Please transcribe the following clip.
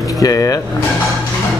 Yeah.